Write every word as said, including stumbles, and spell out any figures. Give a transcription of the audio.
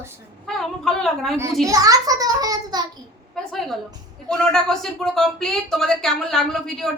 হ্যাঁ, আমার ভালো লাগে না, আমি বুঝি না। আনসার দেওয়া হয়ে গেছে তার কি? ব্যাস, হয়ে গেল। পনেরোটা কোশ্চেন পুরো কমপ্লিট। তোমাদের কেমন লাগলো ভিডিও?